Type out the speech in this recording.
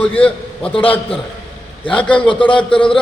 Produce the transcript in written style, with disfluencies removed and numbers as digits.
ಹೋಗಿ ಒತ್ತಡ ಹಾಕ್ತಾರೆ. ಯಾಕಂಗೆ ಒತ್ತಡ ಹಾಕ್ತಾರೆ ಅಂದರೆ.